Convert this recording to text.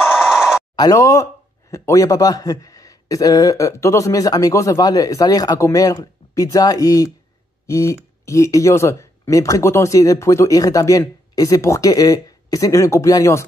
¿Aló? Oye, papá, todos mis amigos van a salir a comer pizza y ellos me preguntan si puedo ir también. Es porque es el cumpleaños.